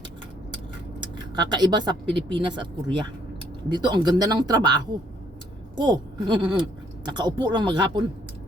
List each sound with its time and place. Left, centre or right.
1.1 s speech: centre